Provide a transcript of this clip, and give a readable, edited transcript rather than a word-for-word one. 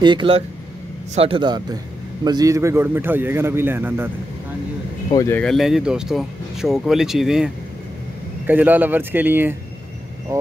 1,60,000 ਤੇ मज़ीद कोई गुड़ मीठा हो जाएगा ना, कोई लेना आंदा तो हो जाएगा। लें जी दोस्तों, शौक वाली चीज़ें हैं कजला लवर्स के लिए।